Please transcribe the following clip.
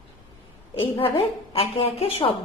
এইভাবে একে একে সব।